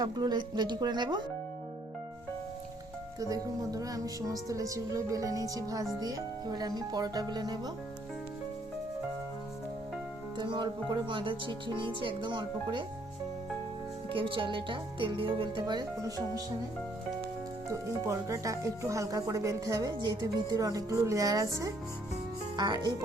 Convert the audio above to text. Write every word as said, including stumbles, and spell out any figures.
সবগুলো রেডি করে নেব। তো দেখুন বন্ধুরা, আমি সমস্ত লেচিগুলো বেলে নিয়েছি ভাঁজ দিয়ে। এবারে আমি পরোটা বেলে নেব। তো আমি অল্প করে ময়দা ছিটিয়ে নিয়েছি, একদম অল্প করে। কেউ চাইলে এটা তেল দিয়েও বেলতে পারে, কোনো সমস্যা নেই। তো এই পরোটাটা একটু হালকা করে বেলতে হবে, যেহেতু ভিতরে অনেকগুলো লেয়ার আছে। আর এই